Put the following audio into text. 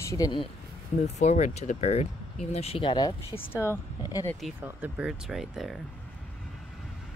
She didn't move forward to the bird, even though she got up. She's still in a default. The bird's right there.